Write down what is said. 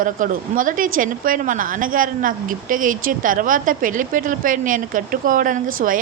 దొరకడు. మొదట చనిపోయిన మా నాన్నగారిని నాకు గిఫ్ట్గా ఇచ్చి తర్వాత పెళ్లిపీటలపై నేను కట్టుకోవడానికి.